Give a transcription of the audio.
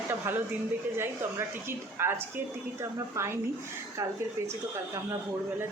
একটা ভালো দিন দেখে যাই। তো আমরা টিকিট, আজকের টিকিটটা আমরা পাইনি, কালকের পেয়েছি। তো কালকে আমরা ভোরবেলা।